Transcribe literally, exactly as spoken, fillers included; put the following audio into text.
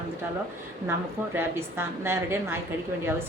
வந்துட்டாலோ நமக்கும் ரேபிஸ் தான். நேரடியாக நாய் கடிக்க வேண்டிய அவசியம்.